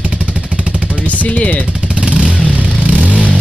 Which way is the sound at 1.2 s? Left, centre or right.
Left.